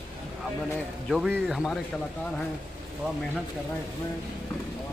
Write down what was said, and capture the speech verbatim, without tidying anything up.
मैंने जो भी हमारे कलाकार हैं थोड़ा मेहनत कर रहे हैं इसमें।